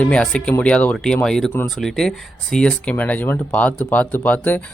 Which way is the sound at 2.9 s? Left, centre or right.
Left.